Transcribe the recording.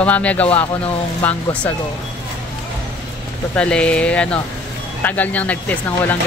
Mamaya gawa ako nung mango sago. Total eh, ano, tagal niyang nag-test ng walang